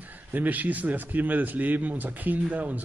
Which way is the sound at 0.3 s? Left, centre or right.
Right.